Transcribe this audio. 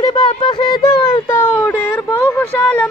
به پخېده ورته او ډېر به خوشحاله.